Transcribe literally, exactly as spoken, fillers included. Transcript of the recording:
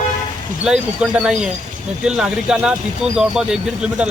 कुठलाही भूखंड नाही आहे. तेथील नागरिकांना तिथून जवळपास एक दीड किलोमीटर.